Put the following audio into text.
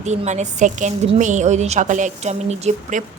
দিন মানে 2 মে, ওই দিন সকালে একটু আমি নিজে প্রেপ।